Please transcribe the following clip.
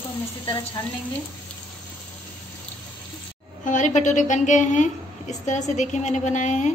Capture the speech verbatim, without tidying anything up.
तो हम इसी तरह छान लेंगे। हमारे भटूरे बन गए हैं। इस तरह से देखिए मैंने बनाए हैं।